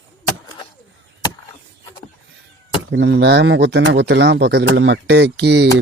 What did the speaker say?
இப்போ நம்ம வேகமாக கொத்துனா கொத்தலாம், பக்கத்தில் உள்ள மட்டைக்கு.